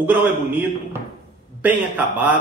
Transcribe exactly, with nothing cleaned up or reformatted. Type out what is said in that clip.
O grão é bonito, bem acabado.